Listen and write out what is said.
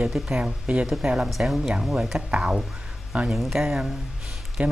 Video tiếp theo Lâm sẽ hướng dẫn về cách tạo những cái.